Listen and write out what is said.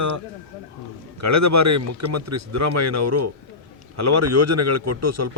ಕಳೆದ ಬಾರಿ ಮುಖ್ಯಮಂತ್ರಿ ಸಿದ್ದರಾಮಯ್ಯನವರು ಹಲವಾರು ಯೋಜನೆಗಳು ಕೊಟ್ಟು ಸ್ವಲ್ಪ.